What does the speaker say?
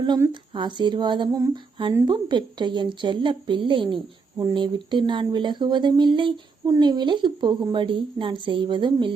ஆசீர்வாதமும் அன்பும் பெற்ற என் செல்ல பிள்ளை நீ. உன்னை விட்டு நான் விலகுவதும் இல்லை, உன்னை விலகி போகும்படி நான் செய்வதும் இல்லை.